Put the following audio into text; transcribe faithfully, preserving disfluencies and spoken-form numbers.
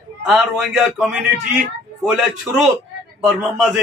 আর Rohingya community ফলে শুরু বর্মার মাঝে।